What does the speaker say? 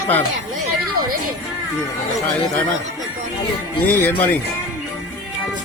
ป่า ถ่ายวิดีโอได้ดิ นี่ถ่ายเลยถ่ายมา นี่เห็นบ่นี่